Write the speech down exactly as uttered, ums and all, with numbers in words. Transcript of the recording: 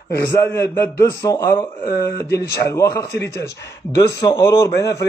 غزالين البنات. ميتين اورو آه، ديال شحال؟ واخا أختي ريتاج، ميتين اورو، أربعين ألف.